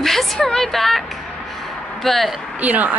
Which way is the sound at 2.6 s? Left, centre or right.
Right.